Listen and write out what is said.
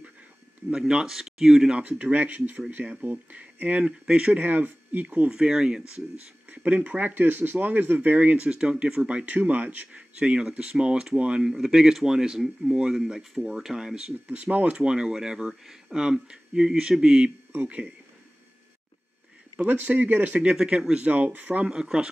like not skewed in opposite directions, for example, and they should have equal variances. But in practice, as long as the variances don't differ by too much, say, like the smallest one or the biggest one isn't more than like 4 times the smallest one or whatever, you should be okay. But let's say you get a significant result from a Kruskal.